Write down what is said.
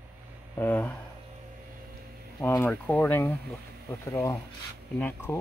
While I'm recording, look at all. Isn't that cool?